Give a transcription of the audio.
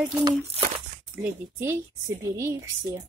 Для детей «Собери их все».